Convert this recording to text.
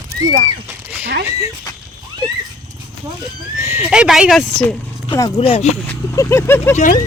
এই বাইক আসছে। ঘুরে আসি। চল।